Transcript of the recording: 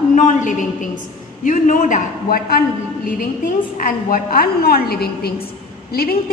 Non-living things. You know that what are living things and what are non-living things. Living